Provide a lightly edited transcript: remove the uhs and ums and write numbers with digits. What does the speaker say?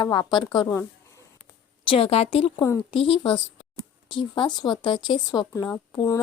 वापर करून जगातील कोणतीही वस्तू किंवा स्वतःचे स्वप्न पूर्ण.